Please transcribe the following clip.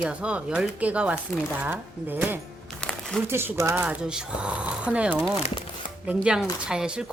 이어서 10개가 왔습니다. 근데 물티슈가 아주 시원해요. 냉장차에 싣고.